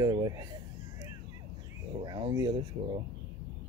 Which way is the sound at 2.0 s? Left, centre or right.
Centre.